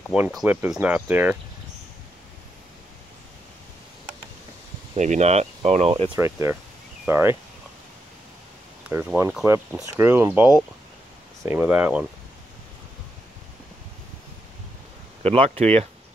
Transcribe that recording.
One clip is not there. Maybe not. Oh no, it's right there. Sorry. There's one clip and screw and bolt. Same with that one. Good luck to you.